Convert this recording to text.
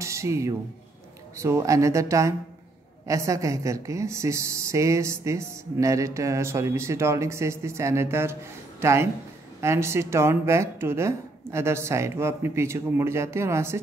See you, so another time. ऐसा कह करके she says this, narrator, sorry, Mrs. Darling says this another time and she turn back to the other side. वो अपने पीछे को मुड़ जाती है और वहाँ से।